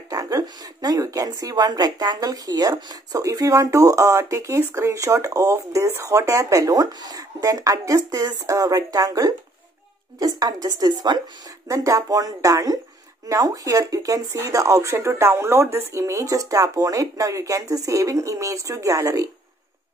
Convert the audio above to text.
Rectangle. Now you can see one rectangle here. So if you want to take a screenshot of this hot air balloon, then adjust this rectangle. Just adjust this one, then tap on done. Now here you can see the option to download this image. Just tap on it. Now you can see saving image to gallery.